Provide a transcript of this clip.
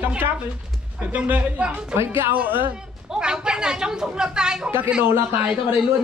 Trong cháp đấy, trong đấy. Bánh kẹo Bánh kẹo ở trong thùng lợp tài. Các cái đồ là tài cho vào đây luôn.